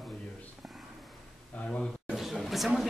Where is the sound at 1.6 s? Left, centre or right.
Centre.